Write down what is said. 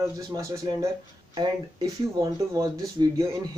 Of this master cylinder. And if you want to watch this video in